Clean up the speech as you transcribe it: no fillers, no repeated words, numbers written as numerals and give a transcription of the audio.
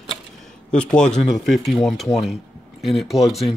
This plugs into the 5120, and it plugs in.